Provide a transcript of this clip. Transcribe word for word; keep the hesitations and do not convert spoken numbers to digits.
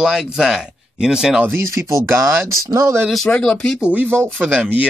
Like that. You understand? Are these people gods? No, they're just regular people. We vote for them. Yeah.